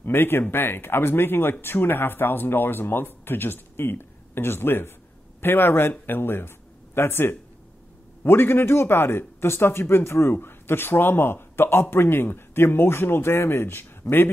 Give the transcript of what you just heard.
Making bank. I was making like $2,500 a month to just eat and just live. Pay my rent and live. That's it. What are you going to do about it? The stuff you've been through, the trauma, the upbringing, the emotional damage. Maybe